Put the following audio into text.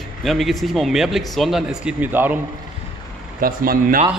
Ja, mir geht es nicht mal um Meerblick, sondern es geht mir darum, dass man nahe